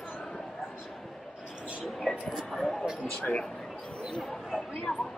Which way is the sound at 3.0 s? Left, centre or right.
Left.